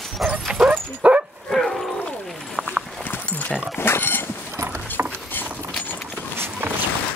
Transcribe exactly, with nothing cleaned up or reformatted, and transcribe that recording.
Okay.